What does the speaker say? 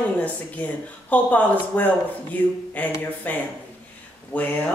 Us again. Hope all is well with you and your family. Well,